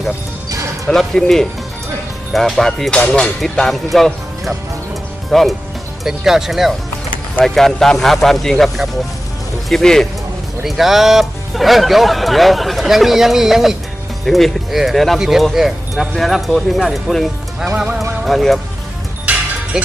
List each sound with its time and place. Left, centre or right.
0.9 s music: centre
2.3 s speech: centre
2.9 s music: centre
3.9 s speech: centre
17.7 s speech: centre
18.3 s speech: centre
19.3 s music: right
19.7 s speech: centre